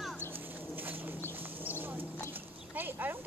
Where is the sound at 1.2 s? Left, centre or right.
Left.